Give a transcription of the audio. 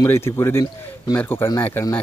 रही थी पूरे दिन कि मेरे को करना है करना है।